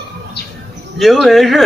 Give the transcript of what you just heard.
因为是。